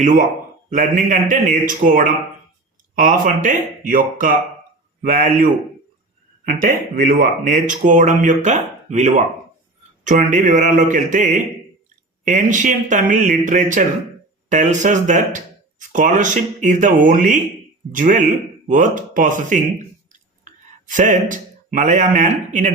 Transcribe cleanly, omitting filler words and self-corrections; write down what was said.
విలువ. లెర్నింగ్ అంటే నేర్చుకోవడం, ఆఫ్ అంటే యొక్క, వాల్యూ అంటే విలువ, నేర్చుకోవడం యొక్క విలువ. చూడండి, వివరాల్లోకి వెళ్తే, Ancient Tamil literature tells us that scholarship is the only jewel worth possessing, said Malaiyamaan in.